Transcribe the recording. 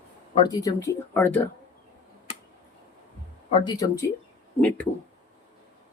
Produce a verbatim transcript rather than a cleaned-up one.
અડધી ચમચી હળદર, અડધી ચમચી મીઠું.